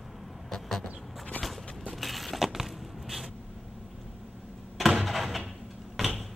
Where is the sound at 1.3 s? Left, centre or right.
Left.